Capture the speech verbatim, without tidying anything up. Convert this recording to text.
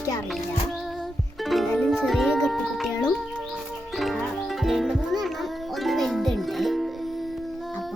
എനിക്കറിയില്ല. എന്തായാലും ചെറിയ ഗപ്പിക്കുട്ടികളും ആ, രണ്ട് മൂന്നെണ്ണം ഒന്ന് വലുതുണ്ട്.